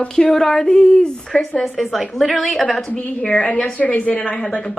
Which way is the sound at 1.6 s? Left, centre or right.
Centre.